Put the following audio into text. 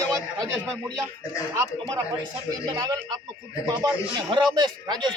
ધન્યવાદ રાજેશભાઈ મોડિયા, આપ અમારા પરિસરની અંદર આવેલ, આપનો ખૂબ ખૂબ આભાર અને હર હંમેશ રાજેશ.